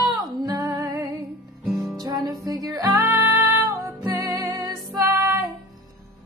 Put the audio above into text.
All night, trying to figure out this life.